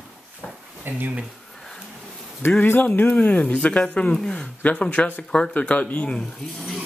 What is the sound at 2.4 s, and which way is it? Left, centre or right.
Speech, left.